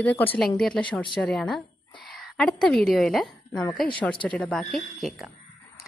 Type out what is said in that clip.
ഇത് കുറച്ച് ലെങ്തി ആയിട്ടുള്ള ഷോർട്ട് സ്റ്റോറിയാണ്. അടുത്ത വീഡിയോയിൽ നമുക്ക് ഈ ഷോർട്ട് സ്റ്റോറിയുടെ ബാക്കി കേൾക്കാം.